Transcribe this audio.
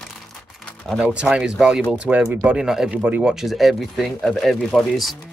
I know time is valuable to everybody. Not everybody watches everything of everybody's.